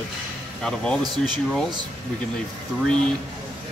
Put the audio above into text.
Out of all the sushi rolls, we can leave 3.